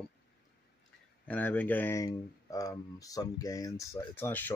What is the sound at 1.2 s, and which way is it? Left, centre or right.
Speech, centre.